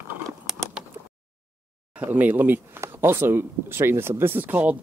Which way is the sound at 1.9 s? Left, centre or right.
Centre.